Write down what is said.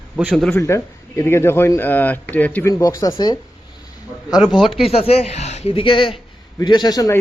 বহুত সুন্দর ফিল্টার। এদিকে দেখইন, টিফিন বক্স আছে, আরো হট কেস আছে। এদিকে ভিডিও শেষ নাই।